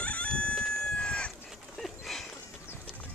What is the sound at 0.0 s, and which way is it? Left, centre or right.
Chicken, left.